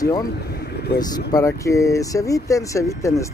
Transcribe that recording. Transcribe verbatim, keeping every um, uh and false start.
Pues para que se eviten, se eviten.